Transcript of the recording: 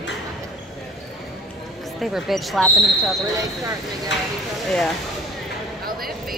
They were bitch slapping each other. Were they starting to go at each other? Yeah. Oh, that.